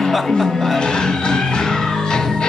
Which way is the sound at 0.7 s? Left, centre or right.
Left.